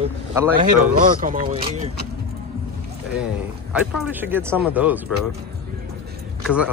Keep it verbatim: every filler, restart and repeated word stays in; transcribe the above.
I like I hit a those. rock on my way here. Dang. I probably should get some of those, bro. Cause